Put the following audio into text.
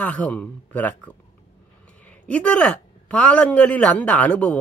பிறக்கும். இதர பாலங்களில் அந்த அனுபவம்.